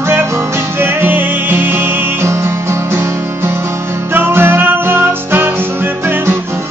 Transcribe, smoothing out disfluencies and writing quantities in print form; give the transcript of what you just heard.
Every day. Don't let our love stop slipping.